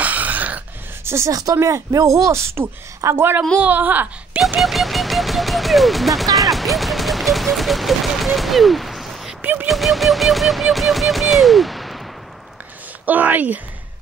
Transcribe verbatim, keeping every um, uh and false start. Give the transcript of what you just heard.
Você acertou minha, meu rosto. Agora morra. Piu, piu, piu, piu, piu, piu, piu, piu. Na cara. Piu, piu, piu, piu, piu, piu, piu, piu, piu. Piu, piu, piu, piu, piu, piu, piu, piu, piu, piu. Ai.